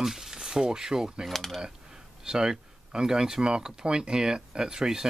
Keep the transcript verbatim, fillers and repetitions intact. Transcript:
Foreshortening on there. So I'm going to mark a point here at three centimeters.